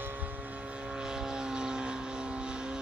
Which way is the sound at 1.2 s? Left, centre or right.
Centre.